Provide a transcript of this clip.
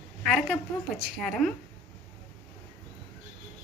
అరకప్పు పచ్చికారం.